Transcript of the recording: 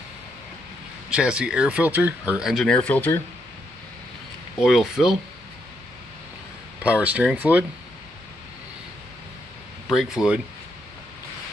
Chassis air filter or engine air filter, oil fill, power steering fluid, brake fluid.